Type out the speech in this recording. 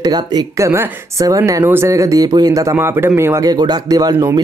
එකත් එක්කම 7 ඇනිවර්සරි එක දීපු හින්දා තමයි අපිට මේ වගේ ගොඩක් දේවල් නොමිලේ.